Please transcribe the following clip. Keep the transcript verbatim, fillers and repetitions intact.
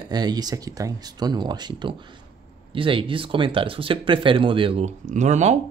É, e esse aqui tá em Stonewash. Então, diz aí, diz nos comentários se você prefere o modelo normal.